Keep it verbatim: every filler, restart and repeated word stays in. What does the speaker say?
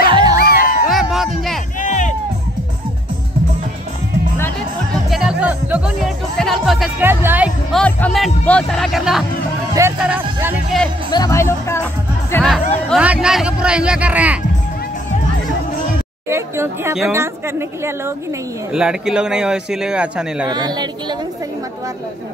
ओए बहुत enjoy. Lalit YouTube channel को, लोगों ने यूट्यूब चैनल को सब्सक्राइब, लाइक और कमेंट बहुत सारा करना, ढेर सारा, यानी कि मेरा भाई लोग का चैनल। नाच नाच के पूरा एंजॉय कर रहे हैं। क्योंकि यहाँ पर डांस करने के लिए लोग ही नहीं है। लड़की लोग नहीं हो इसीलिए अच्छा नहीं लग रहा है। लड़की लोग सही मतवार लोग।